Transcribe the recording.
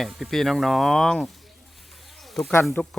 พี่ๆ น้องๆ ทุกท่านทุกค